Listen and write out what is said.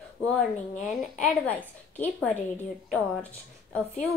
Warning and advice. Keep a radio torch, a few.